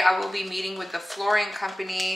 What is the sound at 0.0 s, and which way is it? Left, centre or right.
A woman's voice, centre.